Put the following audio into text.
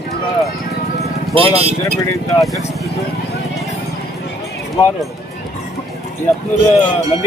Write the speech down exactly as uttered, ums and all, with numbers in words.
ಕೂಡ ಬಹಳ ವಿಜೃಂಭಣೆಯಿಂದ ಆಚರಿಸುತ್ತಿದ್ದು, ಸುಮಾರು ಈ ಹತ್ನೂರು ನಂದಿ.